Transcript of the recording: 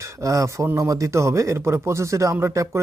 Phone number দিতে হবে। এরপরে প্রসেসে আমরা ট্যাপ করে।